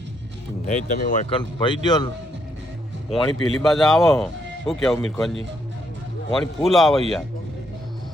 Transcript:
નહીં, તમે વાંકણ પઈ દો ને, પાણી પેલી બાજુ આવે. શું કહેવું મીરખાનજી? પાણી ફૂલ આવે યાર.